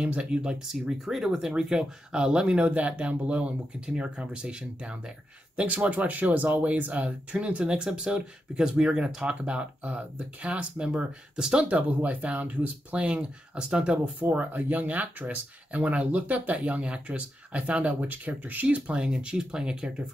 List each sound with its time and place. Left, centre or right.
0.0 s speech: right
0.7 s speech: centre
5.6 s speech: right
10.9 s speech: centre
11.7 s speech: right
13.0 s speech: right
14.3 s speech: right; by 19.9 s centre